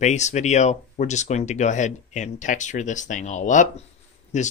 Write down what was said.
base video. We're just going to go ahead and texture this thing all up. This